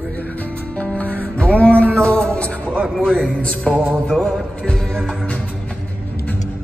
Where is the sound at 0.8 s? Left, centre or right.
Left.